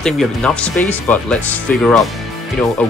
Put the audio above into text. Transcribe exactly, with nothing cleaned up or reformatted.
Think we have enough space, but let's figure out, you know, a